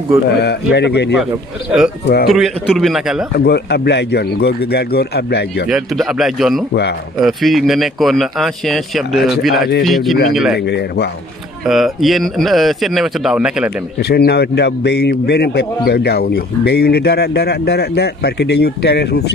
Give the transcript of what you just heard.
Góor gi. Jërë ngeen jëf. Waaw. Tur bi naka la? Góor Ablaye Dione, góor Ablaye Dione. Yaa tudd Ablaye Dione. Waaw. Fii nga nekkoon ancien chef de village fii ci Ndingler. Waaw. Yéen seen nawetu daaw naka la demee? Seen nawet daaw béyuñu benn pepp, daaw ñu béyuñu dara dara dara dara, parce que dañu tere suuf.